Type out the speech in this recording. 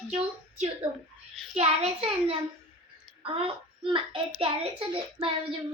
કેવું થયું હતું ત્યારે છે ને, ત્યારે છે ને મારો જે.